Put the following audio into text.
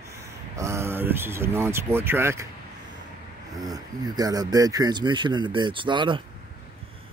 This is a non-sport track. You've got a bad transmission and a bad starter.